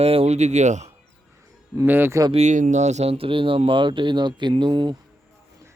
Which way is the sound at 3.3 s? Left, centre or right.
Right.